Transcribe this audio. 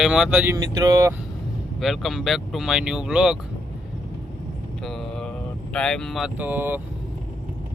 જય માતાજી મિત્રો, welcome back to my new vlog. તો ટાઈમમાં તો.